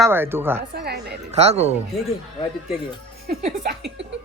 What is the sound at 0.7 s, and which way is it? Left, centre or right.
A woman's voice, right.